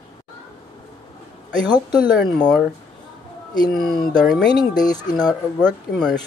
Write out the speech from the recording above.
I hope to learn more in the remaining days in our work immersion.